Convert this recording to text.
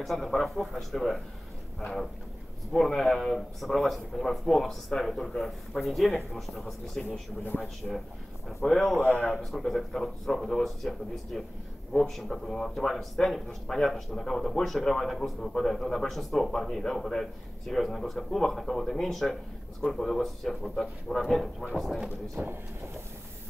Александр Боровков, Матч ТВ. Сборная собралась, я так понимаю, в полном составе только в понедельник, потому что в воскресенье еще были матчи РПЛ. Насколько за этот короткий срок удалось всех подвести в общем, как бы, оптимальном состоянии, потому что понятно, что на кого-то больше игровая нагрузка выпадает, но на большинство парней, да, выпадает серьезная нагрузка в клубах, на кого-то меньше. Насколько удалось всех вот так уравнять, в оптимальном состоянии подвести?